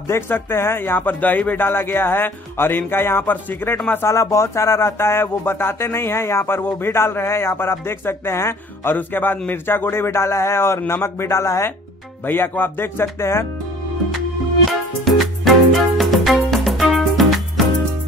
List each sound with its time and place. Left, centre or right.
0.1 s speech: left
4.1 s speech: left
8.9 s speech: left
12.3 s speech: left
14.7 s music: centre